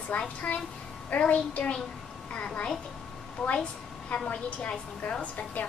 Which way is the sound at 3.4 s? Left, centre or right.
Centre.